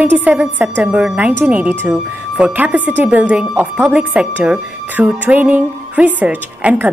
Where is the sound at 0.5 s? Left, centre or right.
Right.